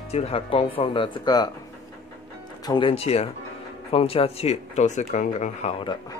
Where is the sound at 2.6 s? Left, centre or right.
Centre.